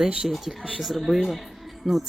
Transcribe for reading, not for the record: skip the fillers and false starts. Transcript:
Те, що я тільки що зробила. Ну,